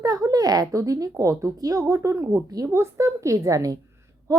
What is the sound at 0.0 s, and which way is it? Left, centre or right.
A woman's voice, right.